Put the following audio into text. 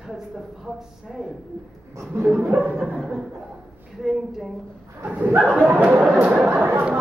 Does the fox say? Ding ding.